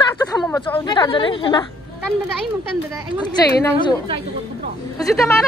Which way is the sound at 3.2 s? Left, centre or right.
Centre.